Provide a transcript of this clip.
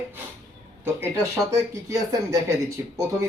তো এটার সাথে কি কি আছে আমি দেখাই দিচ্ছি। প্রথমে।